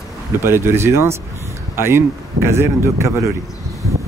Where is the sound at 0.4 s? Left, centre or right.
Right.